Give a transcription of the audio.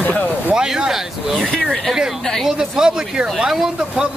No. You Why not? guys will. You hear it every night. Will the public hear it? Why won't the public?